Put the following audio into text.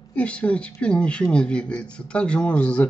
И все, и теперь ничего не двигается. Также можно.